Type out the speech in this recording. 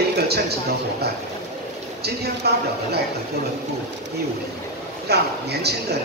一个称职的伙伴，今天发表的赖可哥伦布150，让年轻的。